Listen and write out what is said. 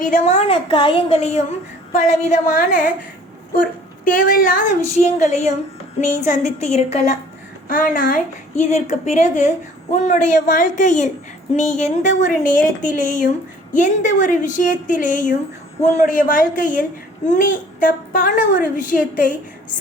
விதமான காயங்களையும் பலவிதமான ஒரு தேவையில்லாத விஷயங்களையும் நீ சந்தித்து இருக்கலாம். ஆனால் இதற்கு பிறகு உன்னுடைய வாழ்க்கையில் நீ எந்த ஒரு நேரத்திலேயும் எந்த ஒரு விஷயத்திலேயும் உன்னுடைய வாழ்க்கையில் நீ தப்பான ஒரு விஷயத்தை.